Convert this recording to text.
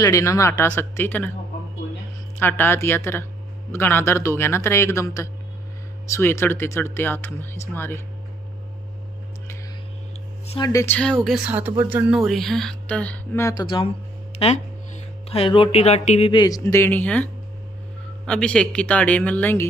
लड़े ना हटा सकते इतना, हटा दिया तेरा, घणा दर्द हो गया ना तेरा एकदम ते, सुए चढ़ते चढ़ते हाथ में इस मारे। 6:30 हो गए, 7 बजण हो रहे हैं, तो मैं तो जाऊँ, हैं? थारी रोटी राटी भी भेज देनी है। अभिषेक की ताड़े मिल लेंगी।